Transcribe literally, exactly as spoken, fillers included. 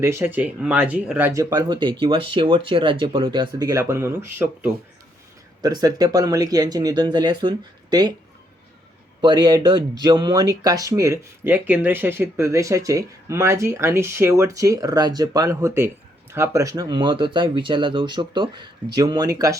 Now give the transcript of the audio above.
प्रदेशाचे माजी राज्यपाल होते किंवा शेवटचे राज्यपाल होते असं देखील आपण म्हणू शकतो. तर सत्यपाल मलिक यांचे निधन झाले असून ते पर्याय ड जम्मू आणि काश्मीर या केंद्रशासित प्रदेशाचे माजी आणि शेवटचे राज्यपाल होते. हा प्रश्न महत्त्वाचा विचारला जाऊ शकतो. जम्मू आणि काश्मीर.